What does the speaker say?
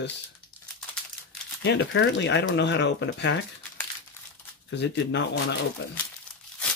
And apparently I don't know how to open a pack, because it did not want to open.